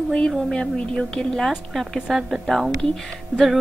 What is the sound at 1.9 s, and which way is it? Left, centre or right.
Speech, centre.